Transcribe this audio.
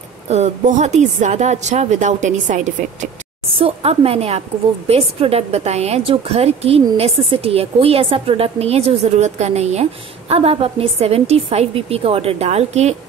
बहुत ही ज़्यादा अच्छा, without any side effect. So अब मैंने आपको वो बेस्ट प्रोडक्ट बताए हैं जो घर की नेसेसिटी है, कोई ऐसा प्रोडक्ट नहीं है जो ज़रूरत का नहीं है। अब आप अपने 75 बीपी का ऑर्डर डाल के।